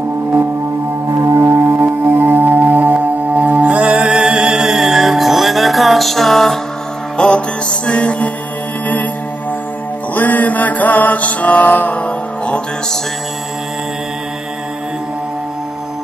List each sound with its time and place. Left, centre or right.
1.3 s music: right; by 8.3 s left
8.8 s mantra: left
10.1 s music: left